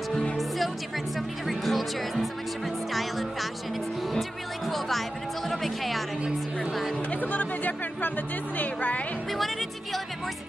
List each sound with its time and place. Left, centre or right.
1.5 s speech: centre
4.1 s music: centre
7.1 s speech: left
9.3 s speech: centre